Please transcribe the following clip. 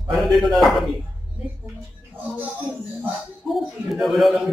Mas não deixa nada pra mim. Então eu vou jogar.